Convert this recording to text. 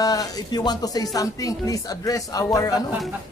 If you want to say something, please address our ano.